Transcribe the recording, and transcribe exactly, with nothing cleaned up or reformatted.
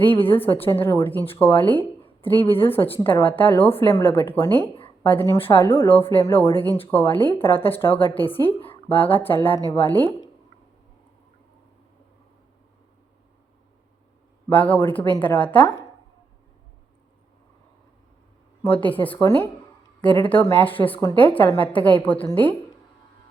Three whistles వచ్చేందుకు ఉడికించుకోవాలి. Three whistles వచ్చిన తర్వాత లో ఫ్లేమ్లో పెట్టుకొని పది నిమిషాలు లో ఫ్లేమ్లో ఉడికించుకోవాలి. తర్వాత స్టవ్ కట్టేసి బాగా చల్లారనివ్వాలి. బాగా ఉడికిపోయిన తర్వాత మూత తీసేసుకొని గరిటెతో మ్యాష్ చేసుకుంటే చాలా మెత్తగా అయిపోతుంది.